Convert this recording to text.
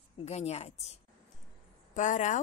Гонять. Пора.